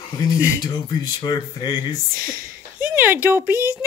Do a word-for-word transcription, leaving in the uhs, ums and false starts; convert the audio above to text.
We need dopey short face. He's not dopey. He's